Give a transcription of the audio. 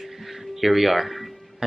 Here we are.